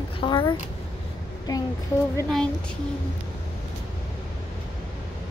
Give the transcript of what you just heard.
Car during COVID-19.